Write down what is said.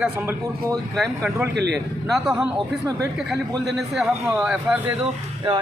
संबलपुर को crime control के लिए। ना तो हम ऑफिस में बैठ के खाली बोल देने से हम FIR दे दो।